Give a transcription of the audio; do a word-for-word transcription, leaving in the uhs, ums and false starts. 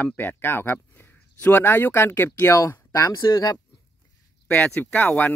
แปดเก้าครับ ส่วนอายุการเก็บเกี่ยวตามซื้อครับ แปดสิบเก้า วัน